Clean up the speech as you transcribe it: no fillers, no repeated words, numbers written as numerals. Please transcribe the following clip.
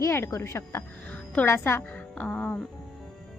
Add करू शकता. थोडासा.